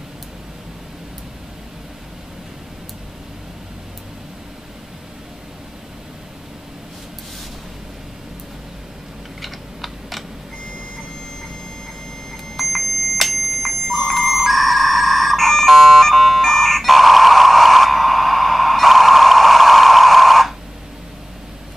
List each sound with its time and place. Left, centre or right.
9.4 s typing: centre
12.5 s alarm clock: centre